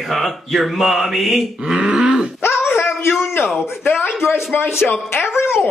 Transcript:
Huh? Your mommy? I'll have you know that I dress myself every morning.